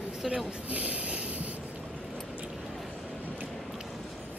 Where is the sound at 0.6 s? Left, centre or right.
Right.